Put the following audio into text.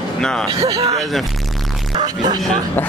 Nah, you guys ain't piece of shit.